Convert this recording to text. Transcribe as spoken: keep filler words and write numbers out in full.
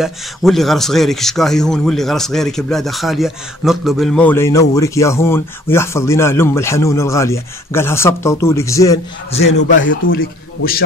واللي غرس غيرك شقاه يهون، واللي غرس غيرك بلاده خالية، نطلب المولى ينورك يا هون ويحفظ لنا لم الحنون الغالية. قالها صبطة وطولك زين زين وباهي طولك. والشعر.